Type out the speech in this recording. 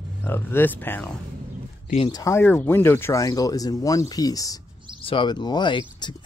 of this panel. The entire window triangle is in one piece, so I would like to